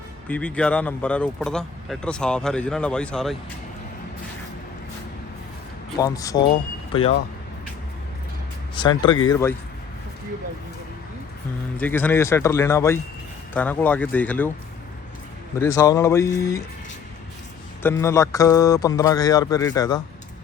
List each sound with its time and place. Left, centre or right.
0.3 s speech: centre
6.0 s speech: centre
8.7 s speech: centre
11.8 s speech: centre
15.5 s speech: centre
18.0 s speech: centre